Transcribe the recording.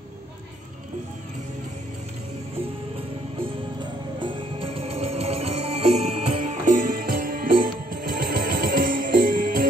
(no speech)